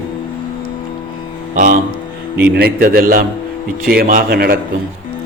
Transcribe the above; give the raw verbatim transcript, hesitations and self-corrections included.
ஆம், நீ நினைத்ததெல்லாம் நிச்சயமாக நடக்கும்.